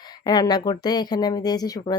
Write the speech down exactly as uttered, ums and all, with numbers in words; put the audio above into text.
রান্না করতে। এখানে আমি দিয়েছি শুকনো।